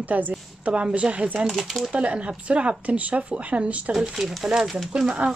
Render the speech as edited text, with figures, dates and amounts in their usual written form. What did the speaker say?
ممتازة. طبعا بجهز عندي فوطة لأنها بسرعة بتنشف وإحنا بنشتغل فيها، فلازم كل ما.